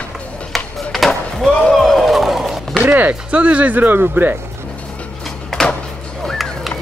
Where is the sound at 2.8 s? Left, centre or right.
Right.